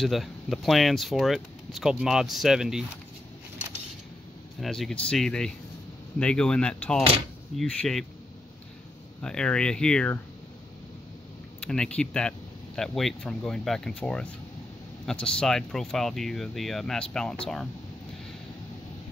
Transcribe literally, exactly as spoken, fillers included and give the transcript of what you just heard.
The, the plans for it. It's called Mod seventy, and as you can see, they they go in that tall U-shaped uh, area here, and they keep that, that weight from going back and forth. That's a side profile view of the uh, mass balance arm.